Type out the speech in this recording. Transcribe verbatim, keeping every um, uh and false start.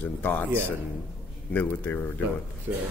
And thoughts Yeah. and knew what they were doing. But, uh,